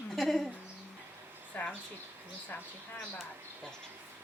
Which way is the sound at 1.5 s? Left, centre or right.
Left.